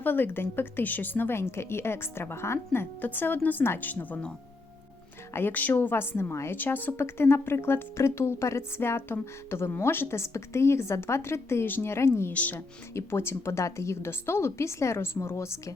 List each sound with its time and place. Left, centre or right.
0.0 s a woman's voice: left
3.0 s a woman's voice: left
5.3 s a woman's voice: left
12.3 s a woman's voice: left
12.5 s a woman's voice: left